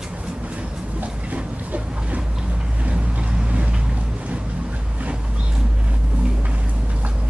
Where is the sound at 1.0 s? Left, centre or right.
Right.